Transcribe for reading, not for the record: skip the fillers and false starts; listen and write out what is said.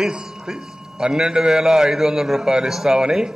12,500 రూపాయలు ఇస్తామని.